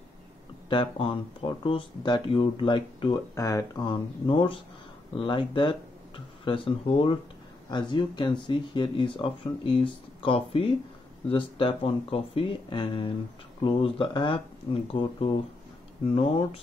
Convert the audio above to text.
Tap on photos that you would like to add on notes, like that. Press and hold. As you can see, here is option is copy. Just tap on copy and close the app and go to notes.